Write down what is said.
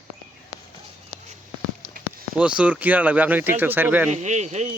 প্রচুর কি লাগবে, আপনি কি টিকটক ছাড়বেন?